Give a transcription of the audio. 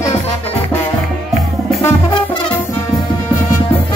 (no speech)